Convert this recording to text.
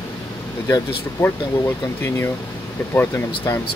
The judges report, and we will continue reporting as time.